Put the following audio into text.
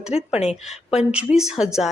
एकत्रितपणे 25,000.